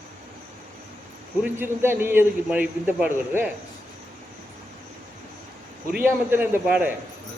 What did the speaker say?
புரிஞ்சிருந்தா நீ எதுக்கு இந்த பாடு வர்ற? புரியாம தானே இந்த பாடை.